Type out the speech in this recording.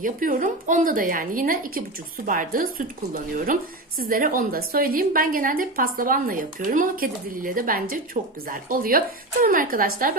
Yapıyorum. Onda da yani yine 2,5 su bardağı süt kullanıyorum. Sizlere onu da söyleyeyim. Ben genelde pastabanla yapıyorum ama kedi diliyle de bence çok güzel oluyor. Tamam arkadaşlar.